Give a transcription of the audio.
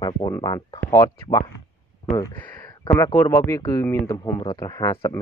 បងប្អូនបានថតច្បាស់មើល។ កាមេរ៉ាគោលរបស់វាគឺមានទំហំរហូតដល់50។